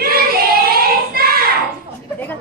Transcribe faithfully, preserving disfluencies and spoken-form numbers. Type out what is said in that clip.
Music start!